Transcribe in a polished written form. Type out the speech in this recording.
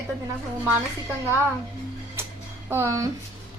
అవుతుంది నాకు మానసికంగా.